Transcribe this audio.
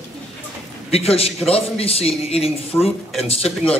Because she can often be seen eating fruit and sipping on